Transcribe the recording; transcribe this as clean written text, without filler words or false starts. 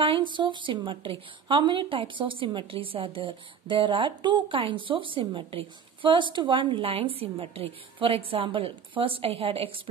Kinds of symmetry. How many types of symmetries are there? There are two kinds of symmetry. First one, line symmetry. For example, first I had explained.